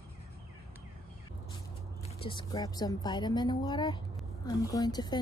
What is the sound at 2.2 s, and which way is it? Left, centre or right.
A woman's voice, centre.